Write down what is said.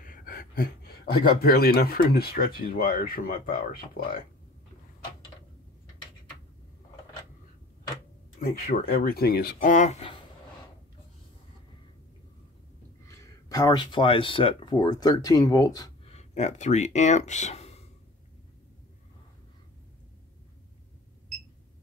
I got barely enough room to stretch these wires from my power supply. Make sure everything is off. Power supply is set for 13 volts at 3 amps.